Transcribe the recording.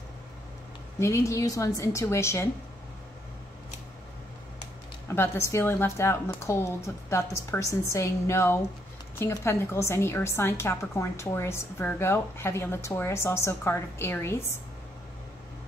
Needing to use one's intuition about this feeling left out in the cold, about this person saying no. King of Pentacles, any earth sign, Capricorn, Taurus, Virgo, heavy on the Taurus, also card of Aries.